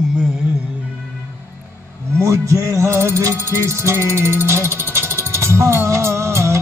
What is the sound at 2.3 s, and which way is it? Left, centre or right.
Music, right.